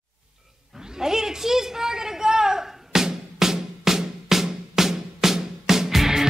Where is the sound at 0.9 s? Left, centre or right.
Centre.